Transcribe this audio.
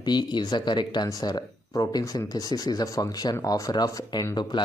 B is the correct answer. Protein synthesis is a function of rough endoplasmic.